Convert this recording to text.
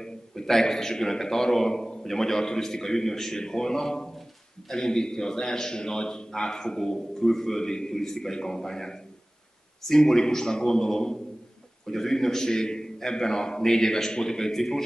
Hogy tájékoztassuk Önöket arról, hogy a Magyar Turisztikai Ügynökség holnap elindítja az első nagy, átfogó külföldi turisztikai kampányát. Szimbolikusnak gondolom, hogy az ügynökség ebben a 4 éves politikai ciklusban